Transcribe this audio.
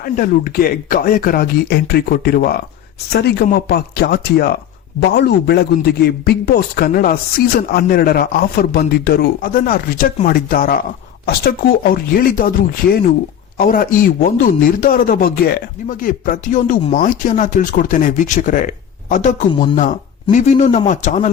ಸ್ಯಾಂಡಲ್ವುಡ್ಗೆ ಗಾಯಕರಾಗಿ entry ಕೊಟ್ಟಿರುವ ಸರಿಗಮಪ ಖ್ಯಾತಿಯ ಬಾಳು ಬೆಳಗುಂದಿಗೆ big boss Kannada season 12ರ offer ಬಂದಿದ್ದರು ಅದನ್ನ ರಿಜೆಕ್ಟ್ ಮಾಡಿದ್ದಾರಾ? ಅಷ್ಟಕ್ಕೂ ಅವ್ರು ಹೇಳಿದ್ದಾದ್ರೂ ಏನು? ಅವರ ಈ ಒಂದು ನಿರ್ಧಾರದ ಬಗ್ಗೆ ನಿಮಗೆ ಪ್ರತಿಯೊಂದು ಮಾಹಿತಿಯನ್ನ ತಿಳಿಸ್ಕೊಡ್ತೇನೆ ವೀಕ್ಷಕರೇ. ಅದಕ್ಕೂ ಮುನ್ನ ನೀವಿನ್ನೂ ನಮ್ಮ ಚಾನಲ್.